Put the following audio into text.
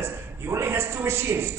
He only has two machines.